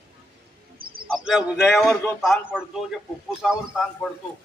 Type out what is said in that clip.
आपल्या हृदयावर जो ताण पडतो, जे फुफ्फुसावर ताण पडतो.